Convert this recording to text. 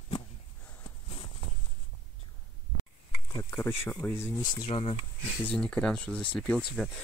Так, короче, ой, извини, Снежана, извини, Колян, что заслепил тебя.